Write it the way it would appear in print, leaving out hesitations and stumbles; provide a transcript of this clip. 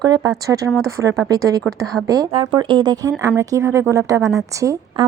করে 5-6টার মতো ফুলের পাপড়ি তৈরি করতে হবে। তারপর এই দেখেন আমরা কিভাবে গোলাপটা বানাচ্ছি।